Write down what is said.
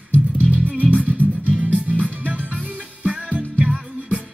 Now I'm the kind of guy who don't.